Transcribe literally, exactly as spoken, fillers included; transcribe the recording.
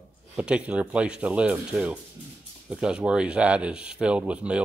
Particular place to live too, because where he's at is filled with mills.